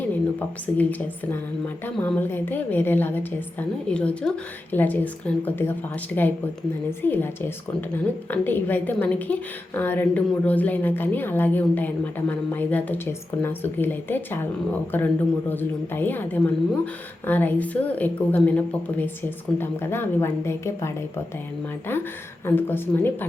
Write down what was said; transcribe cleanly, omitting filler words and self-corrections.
నేను పప్పు సుగీలు చేస్తున్నాను అనమాట. మామూలుగా అయితే వేరేలాగా చేస్తాను. ఈరోజు ఇలా చేసుకున్నాను, కొద్దిగా ఫాస్ట్గా అయిపోతుంది అనేసి ఇలా చేసుకుంటున్నాను. అంటే ఇవైతే మనకి 2-3 రోజులైనా కానీ అలాగే ఉంటాయి అన్నమాట. మనం మైదాతో చేసుకున్న సుగీలు అయితే చాలా ఒక 2-3 రోజులు ఉంటాయి. అదే మనము రైస్ ఎక్కువగా మినప్పప్పు వేసి చేసుకుంటాం కదా, అవి వన్ డేకే పాడైపోతాయి అన్నమాట. అందుకోసమని.